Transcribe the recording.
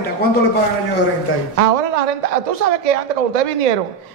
¿Cuánto le pagan ellos de renta ahí? Ahora la renta, tú sabes que antes cuando ustedes vinieron,